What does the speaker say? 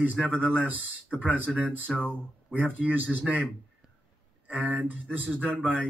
He's nevertheless the president, so we have to use his name. And this is done by